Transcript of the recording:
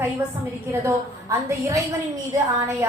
கைவசம் இருக்கிறதோ அந்த இறைவனின் மீது ஆணையாக.